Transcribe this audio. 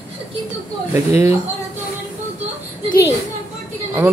দেখি। কি? আমার।